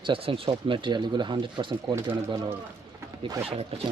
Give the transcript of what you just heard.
চাচ্ছেন সব ম্যাটেরিয়াল, এগুলো 100% কোয়ালিটি অনেক ভালো হবে। এই পাশে একটা।